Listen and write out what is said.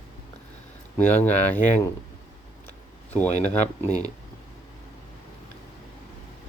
เนื้องาแห้ง สวยนะครับนี่